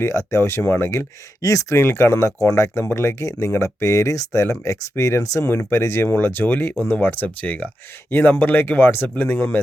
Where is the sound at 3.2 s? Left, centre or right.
Left.